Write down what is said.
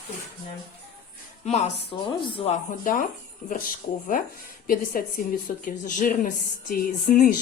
Наступне масло Злагода вершкове, 57% жирності.